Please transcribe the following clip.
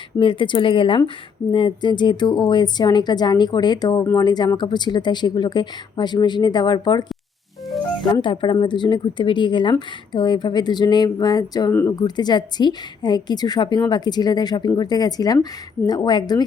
মেলতে চলে গেলাম। যেহেতু ও এসছে অনেকটা জার্নি করে, তো অনেক জামা কাপড় ছিল, তাই সেগুলোকে ওয়াশিং মেশিনে দেওয়ার পর তারপর আমরা দুজনে ঘুরতে বেরিয়ে গেলাম। তো এভাবে দুজনে ঘুরতে যাচ্ছি। কিছু শপিংও বাকি ছিল, তাই শপিং করতে গেছিলাম। ও একদমই।